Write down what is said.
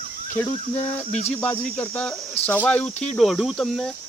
ખેડૂતને બીજી બાજરી કરતાં સવાયુથી દોઢું તમને.